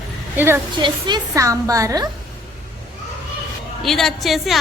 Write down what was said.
ఇది వచ్చేసి సాంబారు, ఇది వచ్చేసి.